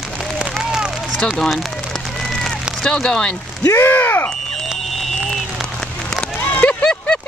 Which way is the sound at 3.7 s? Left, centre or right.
Left.